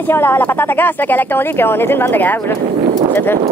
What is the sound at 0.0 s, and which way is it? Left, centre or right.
Speech, left.